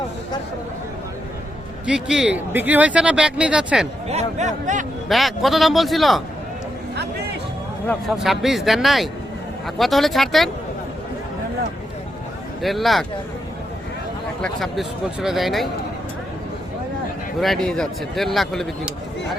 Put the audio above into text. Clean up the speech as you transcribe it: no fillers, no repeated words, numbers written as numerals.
কি কি বিক্রি হয়েছে না ব্যাগ নিয়ে যাচ্ছেন? ব্যাগ কত দাম বলছিল? 26। দেন নাই? আর কত হলে ছাড়তেন? 1.5 লাখ। 1 লাখ 26 বলছিল, দেয় নাই, ঘুরায় নিয়ে যাচ্ছে। 1.5 লাখ হলে বিক্রি করতে।